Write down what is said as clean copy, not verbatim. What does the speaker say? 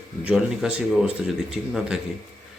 জল নিকাশি ব্যবস্থা যদি ঠিক না থাকে।